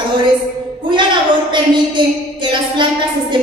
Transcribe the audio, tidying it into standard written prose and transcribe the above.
Cuya labor permite que las plantas estén